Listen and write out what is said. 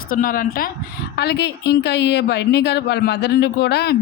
వస్తున్నారంట. అలాగే ఇంకా ఈ భరణి గారు వాళ్ళ మదర్ని కూడా.